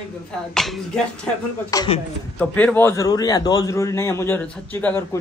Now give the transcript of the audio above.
Guest है, उनको छोड़ के आए हैं। तो फिर वो जरूरी है, दो जरूरी नहीं है। मुझे सच्ची का अगर कोई।